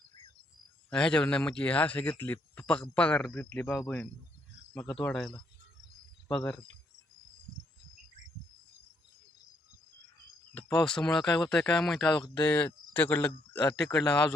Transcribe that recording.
ह्याच्यावर नाही, म्हणजे अशा घेतली पगार घेतली भाऊ बहीण मका तोडायला पगार. पावसामुळं काय होतंय काय माहिती, ते तिकडलं तिकडलं अजून.